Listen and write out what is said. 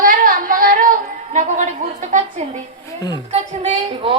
అమ్మగారు, నాకు ఒకటి గుర్తుకొచ్చింది. గుర్తుకొచ్చింది? ఇగో.